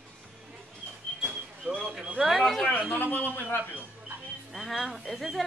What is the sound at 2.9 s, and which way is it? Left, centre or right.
Speech, left.